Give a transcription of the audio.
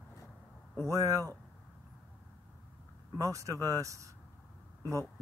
Well, most of us, well,